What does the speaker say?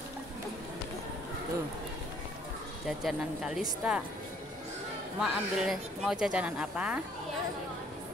Tuh, jajanan Kalista. Mau ambil, mau jajanan apa?